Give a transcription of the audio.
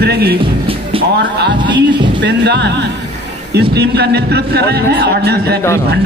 और आशीष पेंदान इस टीम का नेतृत्व कर रहे हैं। Ordnance factory.